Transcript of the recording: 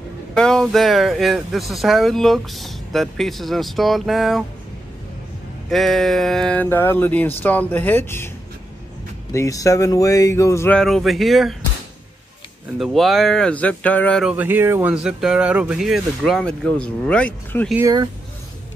Well, there, this is how it looks. That piece is installed now. And I already installed the hitch. The 7-way goes right over here. And the wire, a zip tie right over here, one zip tie right over here. The grommet goes right through here.